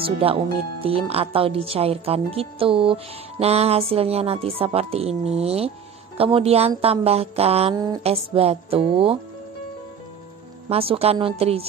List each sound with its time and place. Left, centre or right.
0.0 s speech: centre
10.7 s speech: right